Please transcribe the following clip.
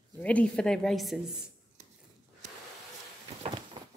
Ready for their races.